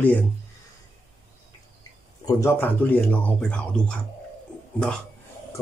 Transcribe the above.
เรียน คนชอบทานทุเรียนลองเอาไปเผาดูครับ เนาะ